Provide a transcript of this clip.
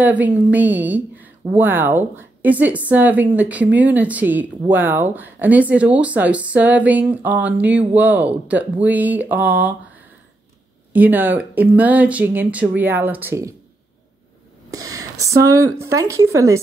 Serving me well? Is it serving the community well? And is it also serving our new world that we are, emerging into reality? So thank you for listening.